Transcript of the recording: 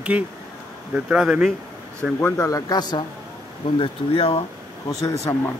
Aquí, detrás de mí, se encuentra la casa donde estudiaba José de San Martín.